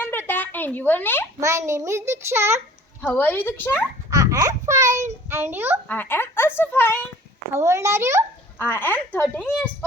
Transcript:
Namrata, and your name? My name is Diksha. How are you, Diksha? I am fine. And you? I am also fine. How old are you? I am 13 years.